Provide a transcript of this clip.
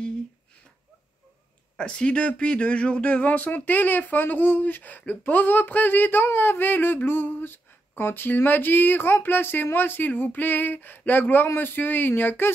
Assis depuis 2 jours devant son téléphone rouge, le pauvre président avait le blues. Quand il m'a dit: remplacez-moi s'il vous plaît, la gloire, monsieur, il n'y a que